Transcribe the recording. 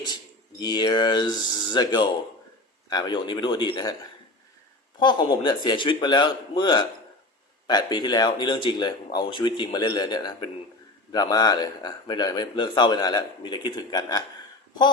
Years ago ประโยคนี้เป็นรูปอดีตนะฮะ พ่อของผมเนี่ยเสียชีวิตไปแล้วเมื่อ 8 ปีที่แล้ว นี่เรื่องจริงเลย ผมเอาชีวิตจริงมาเล่นเลยเนี่ยนะ เป็นดราม่าเลยอ่ะไม่ได้ไม่เลิกเศร้าไปนานแล้ว มีแต่คิดถึงกันอ่ะพ่อ